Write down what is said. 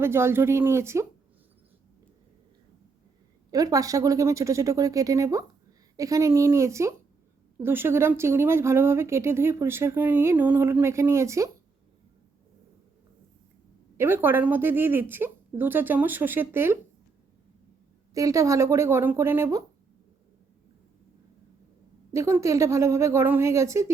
জল ঝরিয়ে নিয়েছি। এবার পাট শাকগুলোকে আমি ছোটো ছোটো করে কেটে নেব। এখানে নিয়ে নিয়েছি 200 গ্রাম চিংড়ি মাছ, ভালোভাবে কেটে ধুয়ে পরিষ্কার করে নিয়ে নুন হলুদ মেখে নিয়েছি। এবার কড়ার মধ্যে দিয়ে দিচ্ছি 2 চা চামচ সর্ষের তেল। তেলটা ভালো করে গরম করে নেব। দেখুন, তেলটা ভালোভাবে গরম হয়ে গেছে।